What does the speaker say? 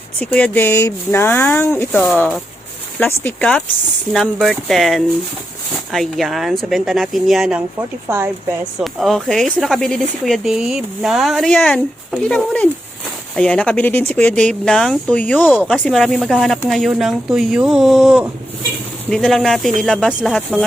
Si Kuya Dave ng ito, plastic cups number 10. Ayan. So, benta natin yan ng 45 peso. Okay. So, nakabili din si Kuya Dave ng, ano yan? Pakita mo rin. Ayan, nakabili din si Kuya Dave ng tuyo. Kasi marami maghahanap ngayon ng tuyo. Hindi na lang natin ilabas lahat mga